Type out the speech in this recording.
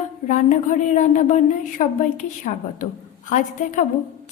রান্নাঘরে রান্নাবান্নায় সবাইকে স্বাগত। আজ দেখাবো।